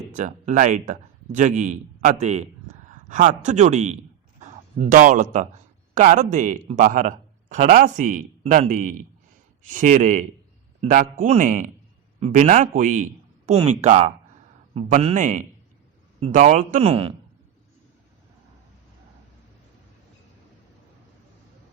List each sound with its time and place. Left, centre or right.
0.1 s a man's voice: right